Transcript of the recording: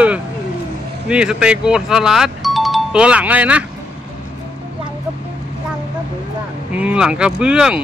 นี่สเตโกซอรัส ตัวหลังอะไรนะ หลังกระเบื้อง หลังกระเบื้อง